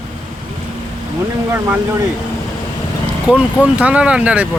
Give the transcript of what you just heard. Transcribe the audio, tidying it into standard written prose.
মুনিমগড় মালজুড়ি। কোন কোন থানার আন্ডারে পড়ে?